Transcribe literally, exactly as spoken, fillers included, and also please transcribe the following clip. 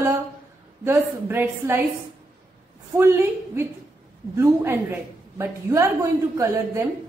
Color the bread slice fully with blue and red, but you are going to color them.